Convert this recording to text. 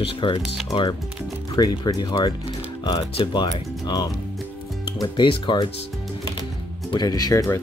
Cards are pretty, pretty hard to buy. With base cards, which I just shared right